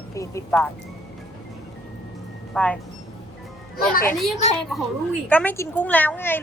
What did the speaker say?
40 บาท ไป โอเค อันนี้ยังแพงกว่าของลูกอีก ก็ไม่กินกุ้งแล้วไง